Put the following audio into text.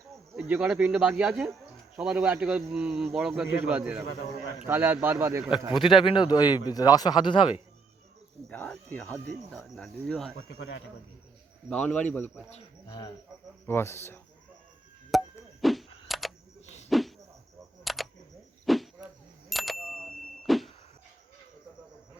যে কটা পিণ্ড বাকি আছে সবার উপর একটা করে বড় করে তুলসী পাতা দিয়ে রাখবো, তাহলে আর বারবার এ করতে হয়। প্রতিটা পিণ্ড ওই দেওয়ার সময় হাত ধুতে হবে? হাত দিন, না দিলেও হয়। বামন বাড়ি বলে করছে। ও আচ্ছা।